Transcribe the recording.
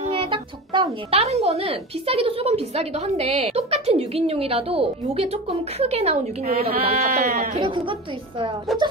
딱 적당해. 다른 거는 비싸기도 조금 비싸기도 한데 똑같은 6인용이라도 요게 조금 크게 나온 6인용이라고 많이 봤던 것 같아요. 그리고 그것도 있어요. 혼자.